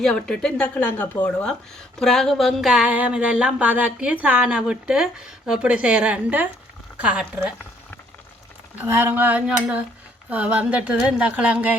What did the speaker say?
விட்டுட்டு இந்த கிழங்கை போடுவோம். பிறகு வெங்காயம் இதெல்லாம் பதக்கி சாணம் விட்டு எப்படி செய்கிறேன்ட்டு காட்டுறேன். வேறங்க கொஞ்சம் வந்துட்டுது இந்த கிழங்கை.